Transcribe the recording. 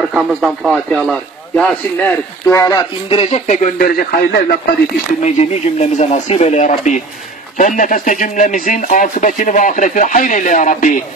Arkamızdan fatihalar, yasinler, dualar indirecek ve gönderecek hayırlı evlatlar yetiştirmeyi cemi cümlemize nasip eyle ya Rabbi. Son nefeste cümlemizin akıbetini ve ahiretini hayır eyle ya Rabbi.